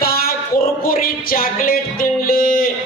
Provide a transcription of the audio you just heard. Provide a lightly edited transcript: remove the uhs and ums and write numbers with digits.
Kurkure chocolate ತಿನ್ಲಿ.